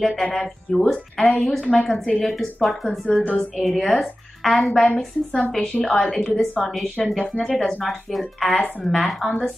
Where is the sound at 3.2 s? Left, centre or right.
Left.